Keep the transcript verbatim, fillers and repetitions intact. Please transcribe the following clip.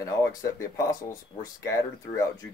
And all except the apostles were scattered throughout Judea.